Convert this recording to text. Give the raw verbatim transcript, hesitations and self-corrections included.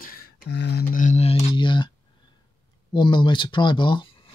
And then a uh, one millimeter pry bar.